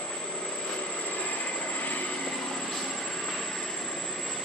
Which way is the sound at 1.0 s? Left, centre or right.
Left.